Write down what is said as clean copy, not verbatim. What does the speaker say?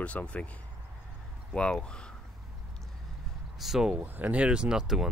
Or something. Wow. So, and here is another one.